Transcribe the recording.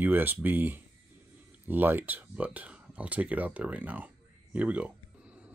USB light, but I'll take it out there right now. Here we go.